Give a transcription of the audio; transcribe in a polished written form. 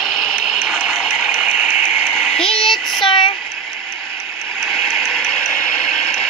Hit it, sir.